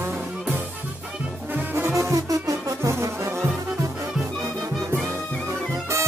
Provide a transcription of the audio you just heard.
(no speech)